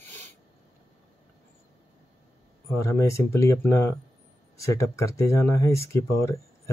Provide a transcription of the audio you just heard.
और हमें सिंपली अपना सेटअप करते जाना है, स्किप और।